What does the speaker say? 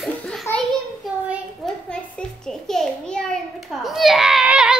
I am going with my sister. Yay, we are in the car. Yeah!